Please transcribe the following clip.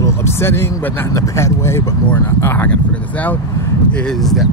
Upsetting, but not in a bad way, but more in a, I gotta figure this out, is that